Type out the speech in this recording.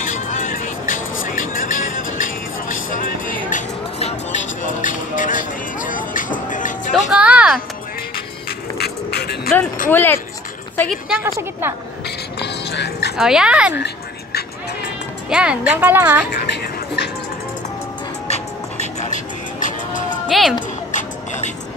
Doon ka! Doon, ulit. Sa gitna ka, sa gitna. Oh, yan! Yan, diyan ka lang ah. Game!